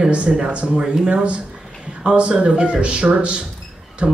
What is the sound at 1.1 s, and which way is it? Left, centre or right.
Speech, right.